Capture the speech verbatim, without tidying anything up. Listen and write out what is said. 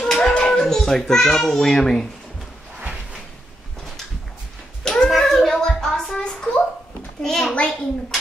It's like the double whammy. Mark, you know what also is cool? There's yeah. a light in the